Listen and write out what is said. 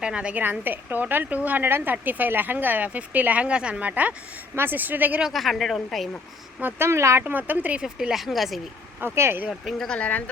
నా దగ్గర అంతే. టోటల్ 235 లెహంగా, 50 లెహంగాస్ అనమాట. మా సిస్టర్ దగ్గర ఒక 100 ఉంటాయేమో. మొత్తం లాట్ మొత్తం 350 లెహంగాస్ ఇవి. ఓకే, ఇది పింక్ కలర్ అంత.